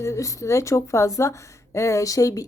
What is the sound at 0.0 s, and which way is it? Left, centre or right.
Speech, left.